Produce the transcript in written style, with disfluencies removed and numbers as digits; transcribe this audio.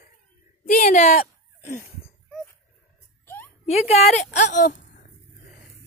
Stand up. You got it. Uh-oh.